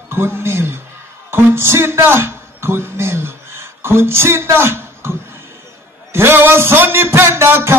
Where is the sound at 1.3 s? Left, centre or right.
Right.